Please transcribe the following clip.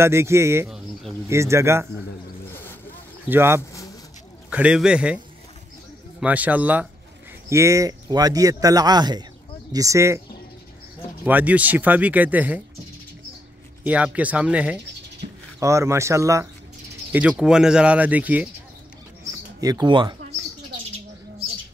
देखिए ये इस जगह जो आप खड़े हुए हैं माशाअल्लाह, ये वादी तलआ है जिसे वादी शिफा भी कहते हैं। ये आपके सामने है। और माशाअल्लाह ये जो कुआं नज़र आ रहा है, देखिए ये कुआं।